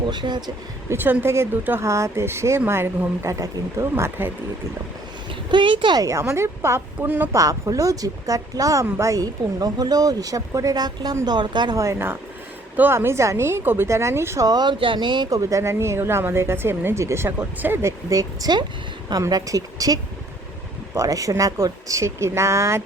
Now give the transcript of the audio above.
বসে আছে, পিছন থেকে দুটো হাত এসে মায়ের ঘোমটাটা কিন্তু মাথায় দিয়ে দিল। তো এইটাই আমাদের পাপ পুণ্য, পাপ হলো জিভ কাটলাম বা এই পুণ্য হলো হিসাব করে রাখলাম, দরকার হয় না। তো আমি জানি কবিতা রানী সব জানে, কবিতা রানী এগুলো আমাদের কাছে এমনি জিজ্ঞাসা করছে, দেখছে আমরা ঠিক ঠিক পড়াশোনা করছি কি না।